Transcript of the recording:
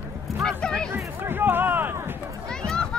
First victory to Sir Johan!